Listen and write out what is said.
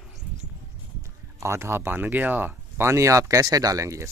आधा बन गया। पानी आप कैसे डालेंगे?